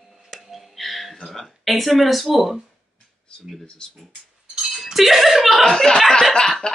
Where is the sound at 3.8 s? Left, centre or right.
Left.